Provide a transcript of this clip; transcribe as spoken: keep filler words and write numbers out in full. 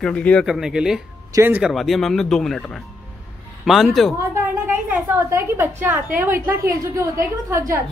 Clear करने के लिए चेंज करवा दिया मैम ने दो मिनट में, मानते हो? बहुत बार ना गाइस ऐसा होता है कि बच्चे आते हैं, वो इतना खेल चुके होते हैं कि वो थक जाते हैं।